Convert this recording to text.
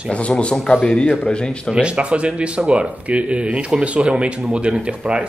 Essa solução caberia para a gente também? A gente está fazendo isso agora, porque a gente começou realmente no modelo Enterprise.